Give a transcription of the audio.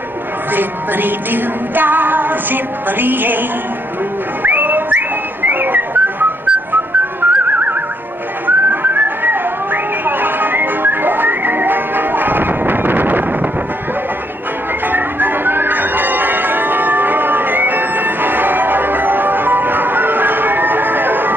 Zippity-doo-dah, zippity-yay.